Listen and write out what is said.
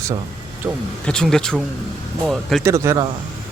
그래서 좀 대충대충 뭐 될 대로 되라.